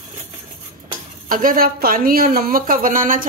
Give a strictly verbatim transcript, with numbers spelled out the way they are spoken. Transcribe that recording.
अगर आप पानी और नमक का बनाना चाहते।